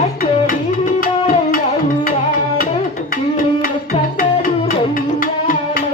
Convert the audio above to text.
அங்கே நீதிமுறை தவறாமல் கிளி தங்கதிர் கொய்யாமல்.